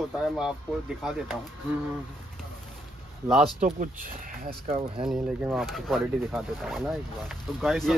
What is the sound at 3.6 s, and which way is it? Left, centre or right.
Speech, right.